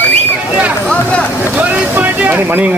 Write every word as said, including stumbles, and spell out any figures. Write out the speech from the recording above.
மணி மணிங்க.